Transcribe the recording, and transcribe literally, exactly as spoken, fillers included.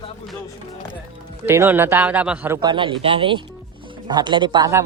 ટ્રેનો નતા આવતા પણ હરુપાના લીધા નહીં, આટલેથી પાછા.